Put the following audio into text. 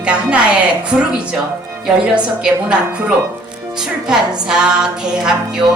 그러니까 하나의 그룹이죠. 16개 문화 그룹, 출판사, 대학교,